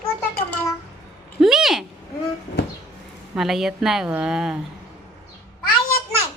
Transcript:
होता का मला? मी मला येत नाही व. काय येत नाही?